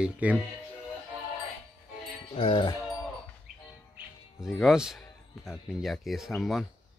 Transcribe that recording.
Az igaz, hát mindjárt készen van.